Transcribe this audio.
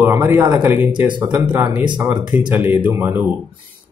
అమర్యాద కలిగించే స్వతంత్రాన్ని సమర్థించలేదు మనువు.